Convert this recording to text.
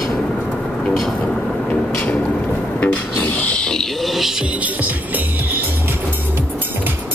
You're a stranger to me.